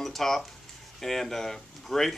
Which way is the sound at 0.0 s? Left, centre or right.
Centre.